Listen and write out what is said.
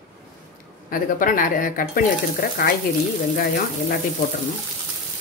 அதுக்கப்புறம் நிறைய கட் பண்ணி வச்சுருக்கிற காய்கறி, வெங்காயம் எல்லாத்தையும் போட்டுடணும்.